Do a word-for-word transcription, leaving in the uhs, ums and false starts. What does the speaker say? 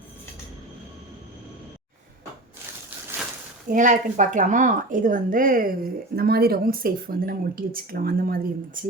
என்னெல்லாம் இருக்குன்னு பார்க்கலாமா? இது வந்து இந்த மாதிரி ரவுண்ட் சேஃப் வந்து நம்ம ஒட்டி வச்சுக்கலாம், அந்த மாதிரி இருந்துச்சு.